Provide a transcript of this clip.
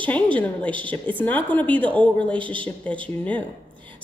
Change in the relationship. It's not going to be the old relationship that you knew.